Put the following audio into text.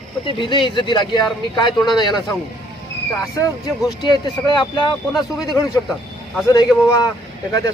पण ते भिले इज्जतीला की यार, मी काय तोंडानं यांना सांगू. तर असं जे गोष्टी आहेत ते सगळे आपल्या कोणासोबत घडू शकतात. असं नाही की बाबा एखाद्या.